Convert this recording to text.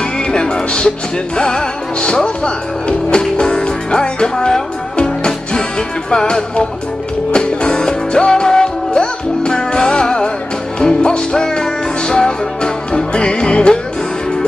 And a 69, so fine. I ain't come around to dignified woman. Don't let me ride. Mustang Sally will be there.